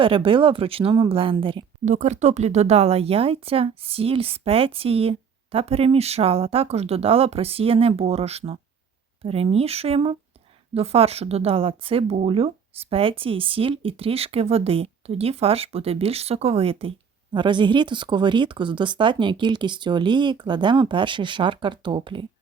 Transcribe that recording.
Перебила в ручному блендері. До картоплі додала яйця, сіль, спеції та перемішала. Також додала просіяне борошно. Перемішуємо. До фаршу додала цибулю, спеції, сіль і трішки води. Тоді фарш буде більш соковитий. На розігріту сковорідку з достатньою кількістю олії кладемо перший шар картоплі.